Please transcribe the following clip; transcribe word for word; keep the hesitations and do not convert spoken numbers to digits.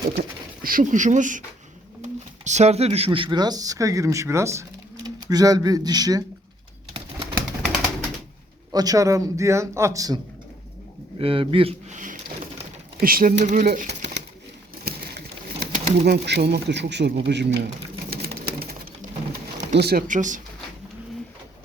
Bakın şu kuşumuz serte düşmüş biraz. Sıka girmiş biraz. Güzel bir dişi. Açarım diyen açsın. Ee, bir. İşlerinde böyle buradan kuş almak da çok zor babacım ya. Nasıl yapacağız?